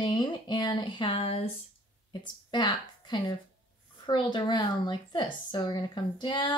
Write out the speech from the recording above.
And it has its back kind of curled around like this. So we're going to come down.